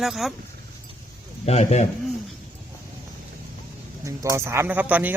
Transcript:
แล้วครับ ได้แต้ม 1-3นะครับตอนนี้